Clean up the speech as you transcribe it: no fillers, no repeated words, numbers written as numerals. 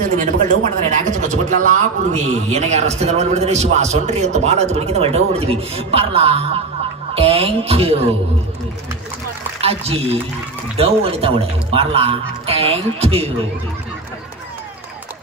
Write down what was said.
ನೆನಪುಗಳು ಡೌ ಮಾಡಿದ್ರೆ ನಾಗ ಚುಕ್ಕ ಚುಕಟ್ಲಲ್ಲ ಗುರುವಿ. ಏನಾಗ ರಸ್ತೆದಲ್ಲಿ ಬಿಡಿದ್ರೆ ಶಿವ ಸೊಂಡ್ರಿ ಅಂತ ಬಾಳ ಅಂತ ಬಿಡಿಕಿಂದ ಡೌ ಹೊಡಿತೀವಿ. ಬರ್ಲಾ, thank you. ಅಜ್ಜಿ ಡೌ ಹೊಡಿತಾವಳೆ, ಬರ್ಲಾ, thank you.